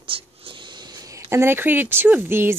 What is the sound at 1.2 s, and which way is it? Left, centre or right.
Speech, right.